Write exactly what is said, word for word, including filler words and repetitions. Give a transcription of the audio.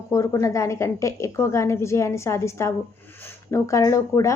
కోరుకున్న దానికంటే ఎక్కువగానే విజయాన్ని సాధిస్తావు. నువ్వు కలలో కూడా.